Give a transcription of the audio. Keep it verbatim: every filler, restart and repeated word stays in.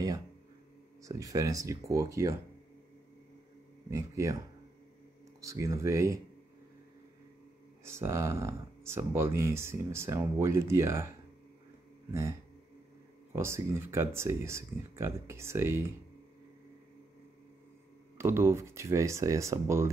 Aí, ó. Essa diferença de cor aqui, ó. Bem aqui, ó. Conseguindo ver aí? Essa, essa bolinha em cima, isso é uma bolha de ar, né? Qual o significado disso aí? O significado é que isso aí, todo ovo que tiver isso aí, essa bola